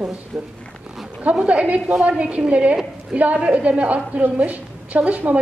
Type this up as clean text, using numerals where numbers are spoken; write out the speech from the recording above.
Konusudur. Kamuda emekli olan hekimlere ilave ödeme arttırılmış, çalışmama